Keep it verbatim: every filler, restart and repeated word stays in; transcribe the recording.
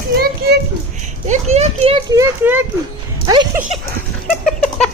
কি কি কি কি কি কি কি।